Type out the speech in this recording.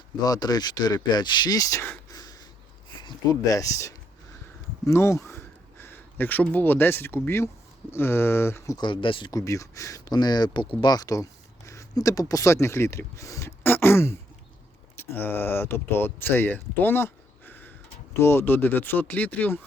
2, 3, 4, 5, 6. Тут 10. Ну, якщо б було 10 кубів, ну, кажу, 10 кубів, то не по кубах, то, ну, типу по сотнях літрів. Тобто це є тона, то до 900 літрів.